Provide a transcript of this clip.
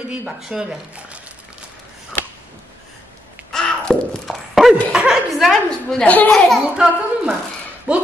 Değil bak şöyle. Ay. Güzelmiş bu ne? Bulut atalım mı? Bulut.